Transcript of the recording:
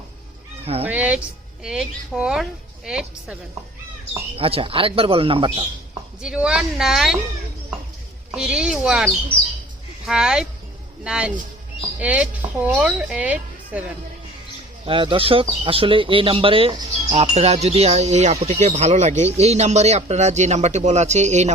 হ্যাঁ। 88487। আচ্ছা, আরেকবার বলেন নাম্বারটা। 01931598487। দর্শক, আসলে এই নাম্বারে আপনারা যদি এই আপুটিকে ভালো লাগে, এই নাম্বারে আপনারা যে নাম্বারটি বলা আছে এই।